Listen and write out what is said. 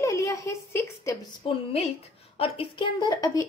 ले लिया है 6 टेबलस्पून मिल्क और इसके अंदर अभी